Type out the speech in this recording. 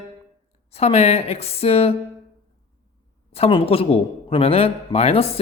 3의 x 3을 묶어주고 그러면은 마이너스.